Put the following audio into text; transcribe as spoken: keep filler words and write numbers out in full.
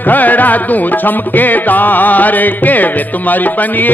खड़ा दूं छमकेदार के वे तुम्हारी बनी।